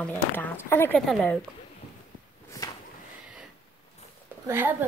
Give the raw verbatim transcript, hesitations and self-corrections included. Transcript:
Amerikaans. En ik vind dat leuk. We hebben.